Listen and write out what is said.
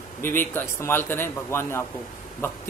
विवेक का इस्तेमाल करें। भगवान ने आपको भक्ति।